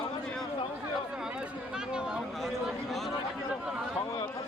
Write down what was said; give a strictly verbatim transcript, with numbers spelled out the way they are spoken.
나오세요. 안 하시는. 강호야.